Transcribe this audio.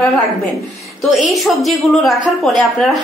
রাখবেন। তো এই সবজিগুলো রাখার পরে আপনারা